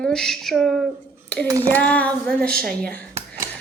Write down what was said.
Тому що в мене ще є.